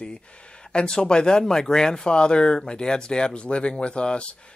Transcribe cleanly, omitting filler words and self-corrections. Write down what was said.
And so by then, my grandfather, my dad's dad, was living with us.